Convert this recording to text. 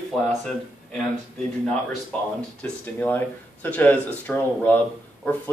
Flaccid, and they do not respond to stimuli such as a sternal rub or